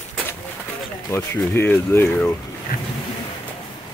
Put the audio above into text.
Watch your head there.